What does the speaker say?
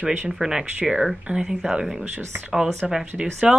For next year. And I think the other thing was just all the stuff I have to do still.